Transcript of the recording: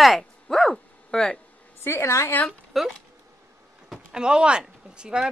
Woo! All right. See, and I am, ooh, I'm 01. You can see by my